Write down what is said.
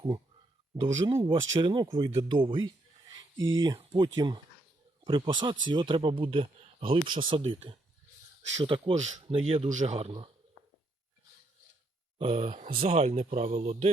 Довжину, у вас черенок вийде довгий, і потім при посадці його треба буде глибше садити, що також не є дуже гарно. Загальне правило: де